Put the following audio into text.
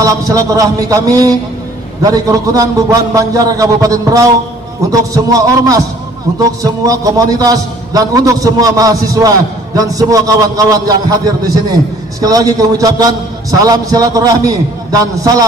Salam silaturahmi kami dari Kerukunan Bubuhan Banjar Kabupaten Berau untuk semua ormas, untuk semua komunitas, dan untuk semua mahasiswa dan semua kawan-kawan yang hadir di sini. Sekali lagi kami ucapkan salam silaturahmi dan salam.